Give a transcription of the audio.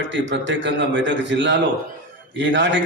ప్రత్యేకంగా మెదక్ జిల్లాలో ఈనాటికి.